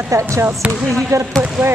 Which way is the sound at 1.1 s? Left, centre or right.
Right.